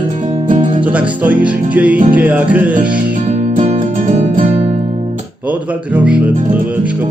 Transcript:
Co tak stoisz i gdzie indziej, a kysz. Po 2 grosze pudełeczko.